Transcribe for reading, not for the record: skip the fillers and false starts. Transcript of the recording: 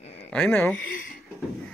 I know.